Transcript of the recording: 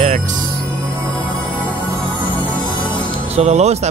So the lowest I